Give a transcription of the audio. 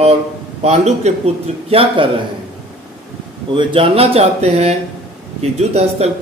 और पांडु के पुत्र क्या कर रहे हैं। वे जानना चाहते हैं कि युद्ध स्थल।